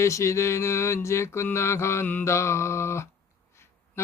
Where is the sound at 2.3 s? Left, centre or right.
Left.